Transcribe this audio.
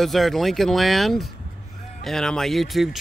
Ozark Lincolnland, and on my YouTube